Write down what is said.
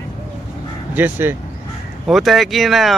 जैसे होता है कि ना।